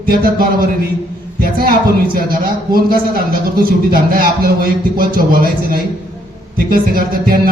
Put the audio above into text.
देतात बरोबरीने. त्याचाही आपण विचार करा, कोण कसा धंदा करतो. शेवटी धंदा आहे, आपल्याला वैयक्तिक कोणच्या बोलायचं नाही. ते कसं करतात त्यांना.